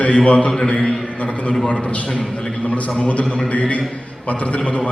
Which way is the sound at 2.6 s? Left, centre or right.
Left.